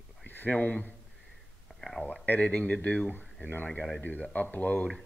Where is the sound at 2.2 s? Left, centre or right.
Left.